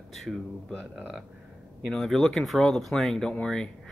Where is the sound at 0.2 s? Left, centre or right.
Centre.